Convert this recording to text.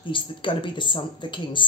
He's going to be the king's